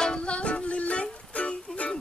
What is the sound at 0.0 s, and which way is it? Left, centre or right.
Music, left.